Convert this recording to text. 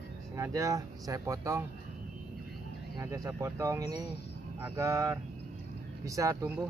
Sengaja saya potong ini agar bisa tumbuh.